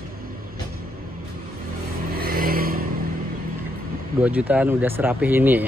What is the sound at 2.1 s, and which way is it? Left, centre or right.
Vehicle, right.